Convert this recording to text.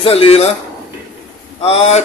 Ali, né? Ah,